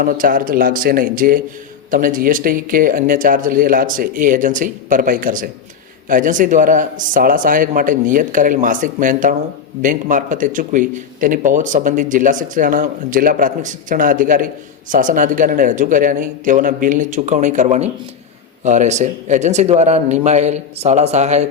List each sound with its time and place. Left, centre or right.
0.0 s a man's voice: right